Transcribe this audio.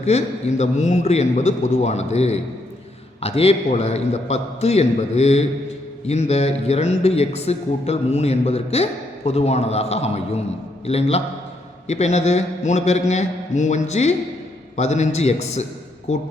இந்த 3 என்பது பொதுவானது. அதே போல் இந்த 10 என்பது இந்த 2x கூட்டல் 3 என்பதற்கு பொதுவானதாக அமையும் இல்லைங்களா? இப்போ என்னது 3 பேருக்குங்க, மூவஞ்சு 15 எக்ஸு.